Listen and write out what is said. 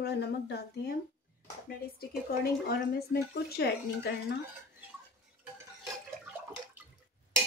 थोड़ा नमक डालते हैं हम अपने टेस्ट के अकॉर्डिंग और हमें इसमें कुछ ऐड नहीं करना।